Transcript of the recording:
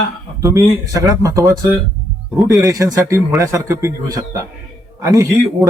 तुम्ही सगळ्यात महत्वाचं रूट एरेशनसाठी मुळ्यासारखं पीक घेऊ शकता आणि ही.